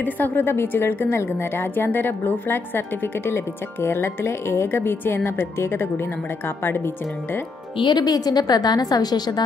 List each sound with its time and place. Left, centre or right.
0.0 s a woman's voice: left
7.7 s a woman's voice: left